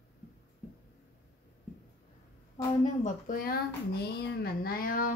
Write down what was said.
오늘 바빠요. 내일 만나요.